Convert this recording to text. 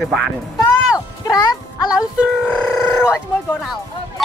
បាន ទៅក្រែបឥឡូវស្រួយជាមួយកូនហៅ។